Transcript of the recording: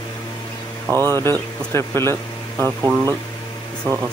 ആ ഒരു സ്റ്റെപ്പിൽ ഫുള്ള്.